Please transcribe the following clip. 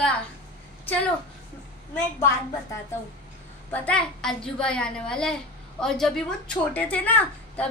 चलो मैं एक बात बताता हूँ। पता है अज्जू भाई आने वाले हैं और जब भी वो छोटे थे ना तब।